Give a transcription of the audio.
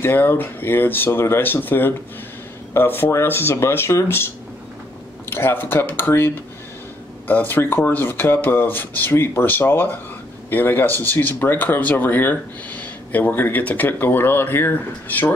Down, and so they're nice and thin. 4 ounces of mushrooms, half a cup of cream, 3/4 of a cup of sweet marsala, and I got some seasoned breadcrumbs over here, and we're going to get the cook going on here shortly.